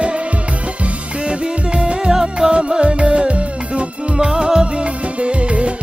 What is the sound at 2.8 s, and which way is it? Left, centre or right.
Music, right.